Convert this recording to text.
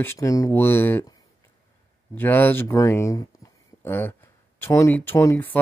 Christian Wood, Josh Green, a 2025.